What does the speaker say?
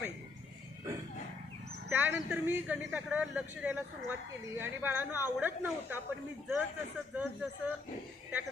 पाहिजे. त्यानंतर मी गणिताकडं लक्ष द्यायला सुरुवात केली आणि बाळांनो, आवडत नव्हता, पण मी जस जसं जस जसं त्याकडे.